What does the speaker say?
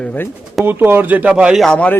ভাই। কবুতর যেটা ভাই আমার।